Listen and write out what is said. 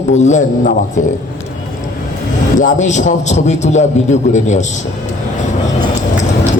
বললেন আমাকে যে আমি সব ছবি তুলে ভিডিও করে নিয়ে আসছি।